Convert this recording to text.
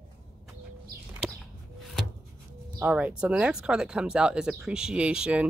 All right, so the next card that comes out is Appreciation.